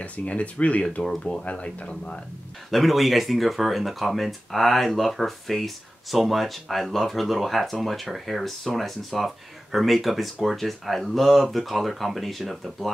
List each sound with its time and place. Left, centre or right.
0.0 s speech: left
1.0 s speech: centre
1.4 s speech: left
2.7 s speech: centre